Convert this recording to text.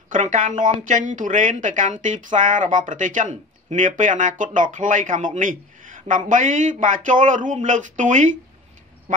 ក្នុងការនាំចេញទុរេនទៅកាន់ទីផ្សាររបស់ប្រទេសចិននាពេលអនាគតដ៏ខ្លីខាងមុខនេះ ដើម្បីបាទចូលរួមលើកស្ទួយ។